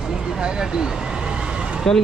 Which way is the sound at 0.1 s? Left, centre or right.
Centre.